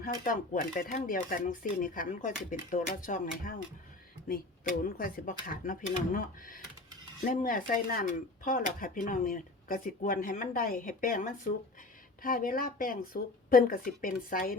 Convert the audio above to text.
เฮาต้องกวนไปทางเดียวกันจังซี่นี่ค่ะมันค่อยสิเป็นตัวลอดช่องให้เฮา นี่ตัวมันค่อยสิบ่ขาดเนาะพี่น้องเนาะ ในเมื่อใส่น้ำพอแล้วค่ะพี่น้องนี่ก็สิกวนให้มันได้ให้แป้งมันสุก ถ้าเวลาแป้งสุกเพิ่นก็สิเป็นไซ